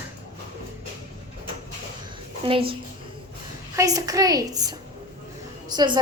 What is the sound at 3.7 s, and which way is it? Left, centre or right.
A woman's voice, centre.